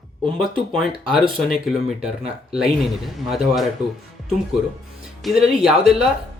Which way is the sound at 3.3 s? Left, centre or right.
Centre.